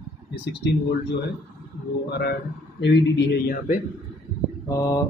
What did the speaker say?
ये 16 वोल्ट जो है वो आ रहा है, AVDD है यहाँ पे।